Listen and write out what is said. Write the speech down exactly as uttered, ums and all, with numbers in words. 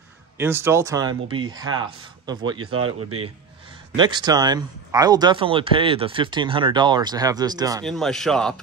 Install time will be half of what you thought it would be. Next time, I will definitely pay the fifteen hundred dollars to have this done. In my shop.